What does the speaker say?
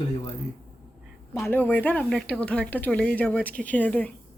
ভালো ওয়েদার, আমরা একটা কোথাও একটা চলেই যাবো আজকে খেয়ে দে।